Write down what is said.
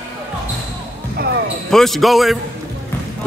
Push, go, Avery.